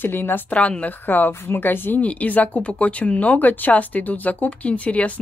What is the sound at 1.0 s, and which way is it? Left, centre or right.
Speech, left.